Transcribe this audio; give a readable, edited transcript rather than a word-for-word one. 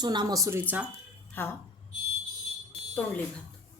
सोना मसुरीचा हा तोंडली भात.